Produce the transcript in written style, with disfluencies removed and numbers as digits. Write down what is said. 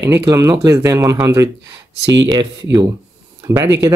Inoculum not less than 100 CFU. بعد كده.